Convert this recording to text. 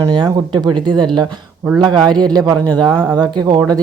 ഞാൻ കുറ്റപ്പെടുത്തിയതല്ല, ഉള്ള കാര്യമല്ലേ പറഞ്ഞത്. അതൊക്കെ കോടതി.